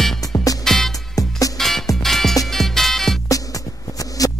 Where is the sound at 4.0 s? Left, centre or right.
Left.